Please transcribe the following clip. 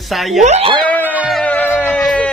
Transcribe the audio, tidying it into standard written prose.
Saya.